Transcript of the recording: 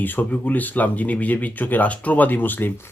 শফিকুল ইসলাম, যিনি বিজেপির চোখে রাষ্ট্রবাদী মুসলিম,